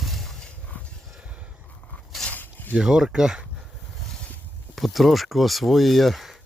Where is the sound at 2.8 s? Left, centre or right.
Centre.